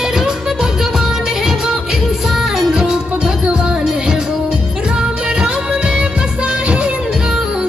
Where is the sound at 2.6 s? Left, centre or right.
Centre.